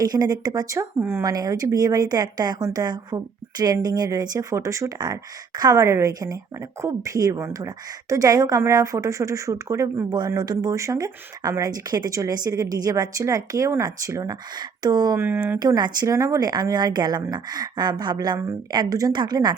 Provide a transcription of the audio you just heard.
এখানে দেখতে পাচ্ছ মানে ওই যে বিয়ে বাড়িতে একটা এখন তো খুব ট্রেন্ডিংয়ে রয়েছে ফটোশ্যুট আর খাবারের ওইখানে মানে খুব ভিড় বন্ধুরা। তো যাই হোক, আমরা ফটো শটো শ্যুট করে নতুন বউয়ের সঙ্গে আমরা এই যে খেতে চলে এসেছি। এদিকে ডিজে বাজছিলো আর কেউ নাচছিল না। তো কেউ নাচছিল না বলে আমি আর গেলাম না। ভাবলাম এক দুজন থাকলে নাচ।